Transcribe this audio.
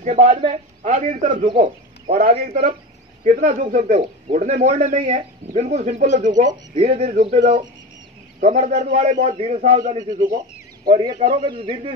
इसके बाद में आगे की तरफ झुको और आगे की तरफ कितना झुक सकते हो, घुटने मोड़ने नहीं है, बिल्कुल सिंपल झुको, धीरे धीरे झुकते जाओ। कमर दर्द वाले बहुत धीरे सावधानी से झुको और ये करोगे तो धीरे धीरे।